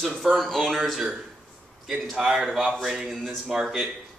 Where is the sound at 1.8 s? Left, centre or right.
Centre.